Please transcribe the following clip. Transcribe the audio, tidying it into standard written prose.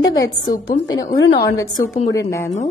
Veg സൂപ്പും പിന്നെ ഒരു non veg സൂപ്പും കൂടി ഉണ്ടായിരുന്നു.